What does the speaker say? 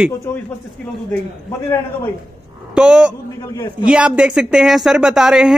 तो 24-25 किलो दूध देगी, बनी रहने दो भाई। तो दूध निकल गया इसका। ये आप देख सकते हैं, सर बता रहे हैं।